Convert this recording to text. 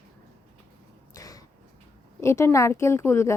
এটা নারকেল কুল গাছ।